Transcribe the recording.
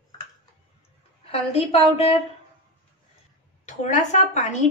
हल्दी पाउडर, थोड़ा सा पानी।